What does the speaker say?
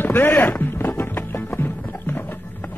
استريح.